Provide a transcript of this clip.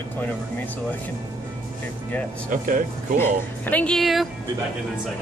Bitcoin over to me so I can pay for gas. Okay, cool. Thank you. Be back in a second.